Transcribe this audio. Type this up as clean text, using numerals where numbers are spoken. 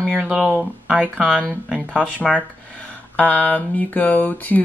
Your little icon in Poshmark. You go to